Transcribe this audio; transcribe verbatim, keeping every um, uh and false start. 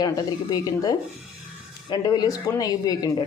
കേട്ടോ ഇതിലേക്ക് ഉപയോഗിക്കുന്നത്. രണ്ട് വലിയ സ്പൂൺ നെയ്യ് ഉപയോഗിക്കുന്നുണ്ട്.